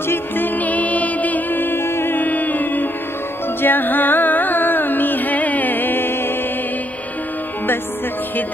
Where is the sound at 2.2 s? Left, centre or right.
Left.